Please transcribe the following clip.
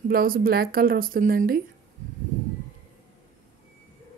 Blouse black colour వస్తుందండి.